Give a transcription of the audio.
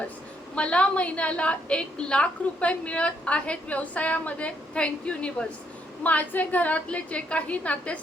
मला महिन्याला 1 लाख रुपये मिळत आहेत व्यवसायामध्ये. Thank you universe. माझे घरातले जे काही नाते.